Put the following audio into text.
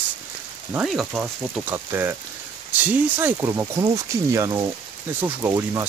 何がパワースポットかって、小さい頃、この付近に祖父がおりま。